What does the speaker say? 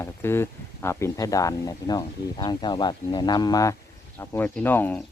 ก็คือเป็นเพดานนะพี่น้องที่ทางเจ้าอาวาสเพิ่นแนะนำมาพ่อแม่พี่น้อง